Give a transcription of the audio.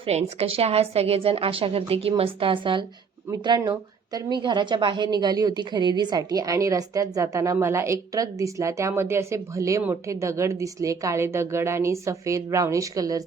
Friends, कसे आहात सगळेजण? आशा करते की मस्त असाल. मित्रांनो, तर मी घराच्या बाहेर निघाली होती खरेदीसाठी आणि रस्त्यात जाताना मला एक ट्रक दिसला. त्यामध्ये असे भले मोठे दगड दिसले, काळे दगड आणि सफेद ब्राउनिश कलर.